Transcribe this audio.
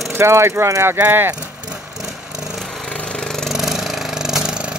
Sound like it's running out of gas.